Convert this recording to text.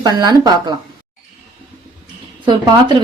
பண்ணலான்னு பார்க்கலாம். ஸோ ஒரு பாத்திரம்.